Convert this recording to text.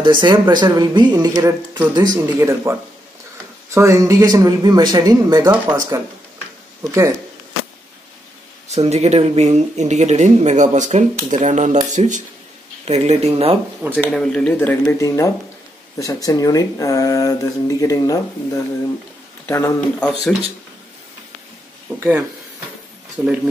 The same pressure will be indicated through this indicator part. So indication will be measured in megapascal. Okay, so indicator will be indicated in megapascal. The turn on off switch, regulating knob. Once again I will tell you the regulating knob, the suction unit, the indicating knob, the turn on off switch. Okay, so let me